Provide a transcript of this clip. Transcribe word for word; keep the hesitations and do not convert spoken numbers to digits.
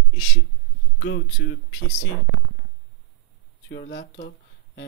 You should go to P C, to your laptop.